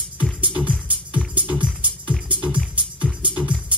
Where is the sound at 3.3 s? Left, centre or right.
Right.